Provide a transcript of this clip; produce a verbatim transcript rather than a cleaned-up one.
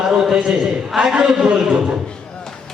સારું થશે, આટલું જ બોલજો.